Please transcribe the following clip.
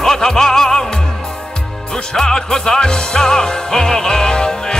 Отаман, душа козацька, холодний.